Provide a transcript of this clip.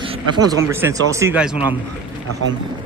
My phone's 1%, so I'll see you guys when I'm at home.